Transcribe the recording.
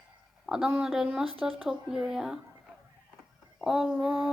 Adamlar elmaslar topluyor ya. Allah.